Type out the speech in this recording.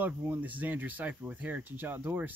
Hello everyone, this is Andrew Seifert with Heritage Outdoors.